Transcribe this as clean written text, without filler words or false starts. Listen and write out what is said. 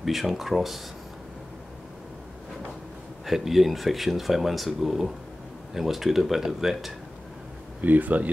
Bichon Cross had ear infections 5 months ago and was treated by the vet with ear